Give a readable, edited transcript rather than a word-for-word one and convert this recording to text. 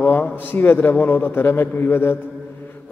Szívedre vonod a te remek művedet.